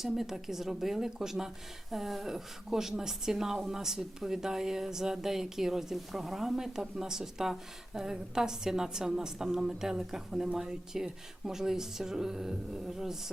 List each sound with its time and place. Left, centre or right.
0.0 s a woman's voice: centre